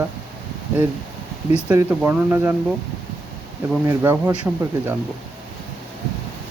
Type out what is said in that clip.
এর বিস্তারিত বর্ণনা জানব এবং এর ব্যবহার সম্পর্কে জানব।